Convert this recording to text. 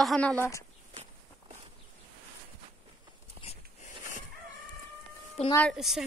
Lahanalar. Bunlar ısır.